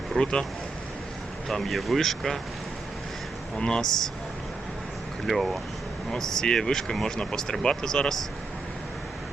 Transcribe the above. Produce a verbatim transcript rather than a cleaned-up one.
Круто. Там є вишка. У нас кльово. Ось з цієї вишки можна пострибати зараз.